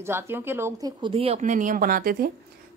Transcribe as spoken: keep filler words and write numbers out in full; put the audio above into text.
जातियों के लोग थे खुद ही अपने नियम बनाते थे।